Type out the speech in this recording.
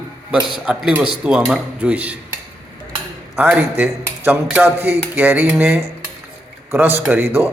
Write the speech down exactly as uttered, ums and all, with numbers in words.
બસ આટલી વસ્તુ આમાં જોઈશે. આ રીતે ચમચાથી કેરીને ક્રશ કરી દો.